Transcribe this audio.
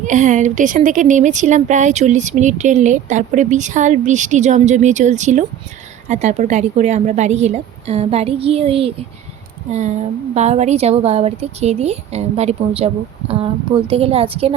হ্যাঁ, স্টেশন থেকে নেমেছিলাম প্রায় 40 minute train late. তারপরে বিশাল বৃষ্টি জমজমিয়ে চলছিল। আর তারপর গাড়ি করে আমরা বাড়ি গেলাম। বাড়ি গিয়ে ওই বাবা বাড়ি যাবো, বাবা বাড়িতে খেয়ে দিয়ে বাড়ি পৌঁছাবো। বলতে গেলে আজকে না।